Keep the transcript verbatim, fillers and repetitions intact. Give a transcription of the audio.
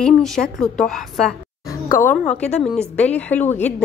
كريمي شكله تحفة، قوامها كده بالنسبة لي حلو جدا.